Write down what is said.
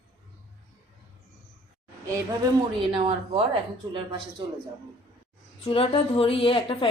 এইভাবে মুড়িয়ে নেওয়ার পর এখন চুলার পাশে চলে যাব। চুলাটা ধরিয়ে একটা।